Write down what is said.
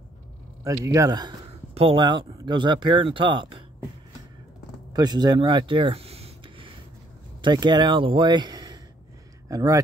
That you gotta pull out. It goes up here in the top. Pushes in right there. Take that out of the way, and right